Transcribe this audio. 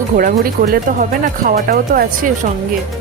ঘোরাঘুরি করলে তো হবে না, খাওয়াটাও তো আছে সঙ্গে।